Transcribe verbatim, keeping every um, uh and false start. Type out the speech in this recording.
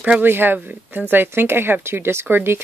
Probably have, since I think I have two Discord decals.